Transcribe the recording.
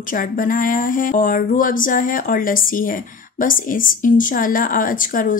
चाट बनाया है और रूह अफ़ज़ा है और लस्सी है। बस इस इंशाअल्लाह आज का रोज़।